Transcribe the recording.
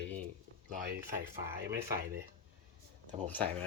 รอยใส่ฝายังไม่ใส่เลย แต่ผมใส่ไปแล้ว